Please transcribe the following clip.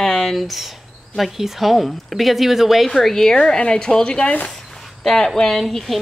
And like he's home because he was away for a year, and I told you guys that when he came